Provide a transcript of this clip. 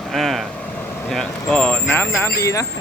เนี่ยก็น้ำดีนะ